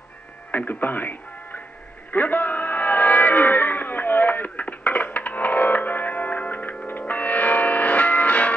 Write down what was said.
And goodbye. Goodbye!